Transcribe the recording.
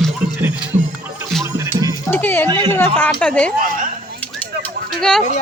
என்ன சுகாஸ் ஆட்டது? சுகாஸ்.